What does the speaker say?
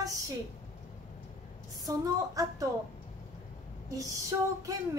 し、その後一生懸命。